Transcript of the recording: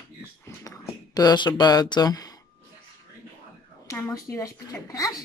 Proszę bardzo. A możliwość przepraszam.